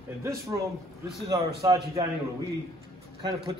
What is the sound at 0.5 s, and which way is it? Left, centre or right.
A man's voice, centre.